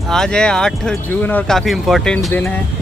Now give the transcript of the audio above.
आज है 8 जून और काफ़ी इम्पोर्टेंट दिन है।